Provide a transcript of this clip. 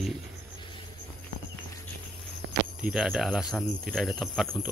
Tidak ada alasan, tidak ada tempat untuk.